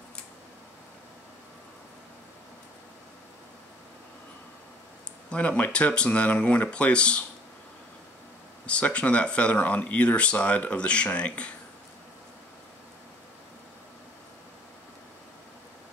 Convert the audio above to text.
Line up my tips, and then I'm going to place a section of that feather on either side of the shank.